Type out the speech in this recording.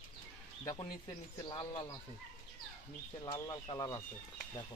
দেখো নিচে নিচে লাল লাল আছে, নিচে লাল লাল কালার আছে দেখো।